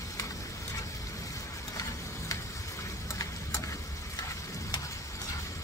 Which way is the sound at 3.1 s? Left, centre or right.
Left.